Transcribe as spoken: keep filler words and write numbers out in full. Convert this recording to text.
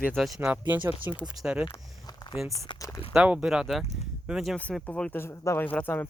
Zwiedzać na pięć odcinków, cztery, więc dałoby radę. My będziemy w sumie powoli też, dawaj, wracamy.